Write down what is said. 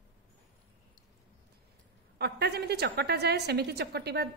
ଅଟା ଯେମିତି ଚକଟା ଯାଏ ସେମିତି ଚକଟିବା।